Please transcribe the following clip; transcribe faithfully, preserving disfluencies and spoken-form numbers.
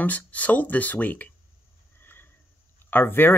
Sold this week. Our very